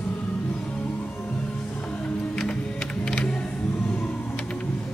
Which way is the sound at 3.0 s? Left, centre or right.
Centre.